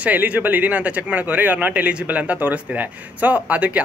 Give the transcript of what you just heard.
Eligible ಇದೀನ ಅಂತ check ಮಾಡೋಕೆ you are not eligible ಅಂತ ತೋರಿಸ್ತಿದೆ. ಸೊ ಅದಕ್ಕೆ.